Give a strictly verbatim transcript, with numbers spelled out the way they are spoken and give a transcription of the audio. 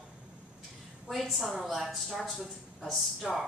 Wade Sonolek starts with a star.